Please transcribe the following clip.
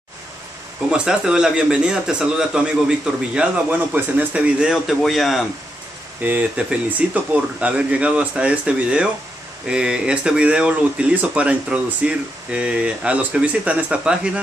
¿Cómo estás? Te doy la bienvenida, te saluda tu amigo Víctor Villalba. Bueno, pues en este video te felicito por haber llegado hasta este video. Este video lo utilizo para introducir a los que visitan esta página.